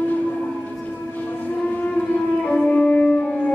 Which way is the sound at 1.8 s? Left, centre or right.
Left.